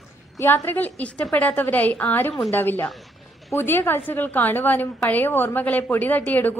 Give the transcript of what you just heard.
യാത്രകൾ ഇഷ്ടപ്പെടാത്തവരായി ആരും ഉണ്ടാവില്ല. പുതിയ കാഴ്ചകൾ കാണുവാനും പഴയ ഓർമ്മകളെ പൊടി തട്ടിയെടുക്കുവാനും.